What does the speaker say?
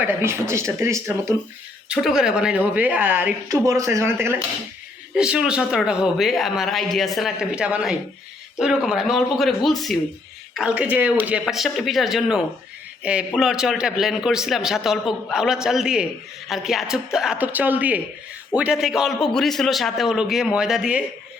কয়টা 20-25টা 30টার মতন ছোটো করে বানাইলে হবে, আর একটু বড় সাইজ বানাতে গেলে 16-17টা হবে। আমার আইডিয়া আছে না, একটা পিঠা বানাই তো ওইরকম। আর আমি অল্প করে গুলছি। ওই কালকে যে ওই যে পাটিসাপটা পিঠার জন্য পোলার চালটা ব্লেন্ড করছিলাম, সাথে অল্প আওলা চাল দিয়ে আর কি আতপ চাল দিয়ে, ওইটা থেকে অল্প গুঁড়ি ছিল, সাথে হলো গিয়ে ময়দা দিয়ে।